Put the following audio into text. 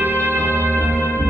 (no speech)